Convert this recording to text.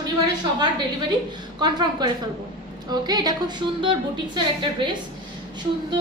শনিবারে সবার delivery confirm করে ফেলবো। ওকে, এটা খুব সুন্দর বুটিক্সের একটা ড্রেস, সুন্দর।